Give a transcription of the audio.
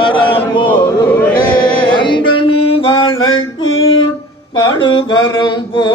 அன்பனும் வளைக்கூட் படுபரம்.